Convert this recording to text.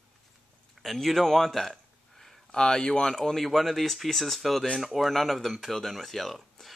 And you don't want that. You want only one of these pieces filled in or none of them filled in with yellow.